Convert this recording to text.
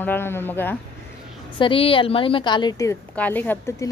ನೋಡೋಣ ನನ್ನ ಮಗ. ಸರಿ, ಅಲ್ಲಿ ಮಳೆ ಮ್ಯಾಗ ಕಾಲಿಟ್ಟಿದ್ದು, ಕಾಲಿಗೆ ಹತ್ತತಿಲ್ಲ.